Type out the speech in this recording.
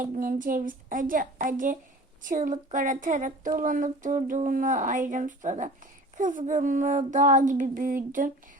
Çevresi acı acı çığlıklar atarak dolanıp durduğunu ayrımsadı. Kızgınlığı dağ gibi büyüdü.